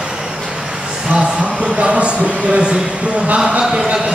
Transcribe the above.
さあ3分間のスプリントレース、1分半が経過いた。